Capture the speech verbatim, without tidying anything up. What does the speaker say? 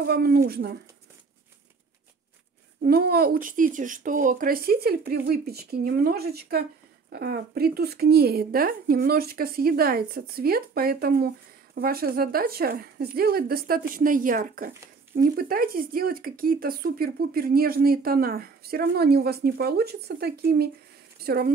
Вам нужно. Но учтите, что краситель при выпечке немножечко э, притускнеет, да, немножечко съедается цвет, поэтому ваша задача сделать достаточно ярко. Не пытайтесь сделать какие-то супер-пупер нежные тона. Все равно они у вас не получатся такими. Все равно.